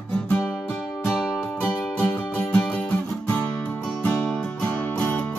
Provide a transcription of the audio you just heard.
(no speech)